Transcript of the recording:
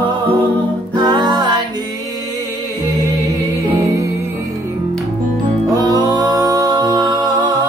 I need. Oh.